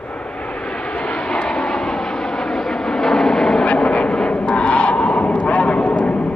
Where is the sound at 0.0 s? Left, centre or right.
Left.